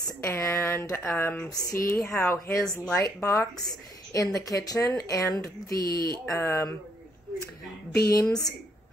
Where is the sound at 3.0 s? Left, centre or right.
Left.